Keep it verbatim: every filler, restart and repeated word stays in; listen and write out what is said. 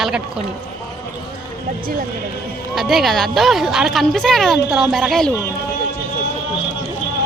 కట్టుకొని. అదే కదా, అద్దో ఆడ కనిపిస్తాయి కదా అంత తర్వాత మిరగాయలు.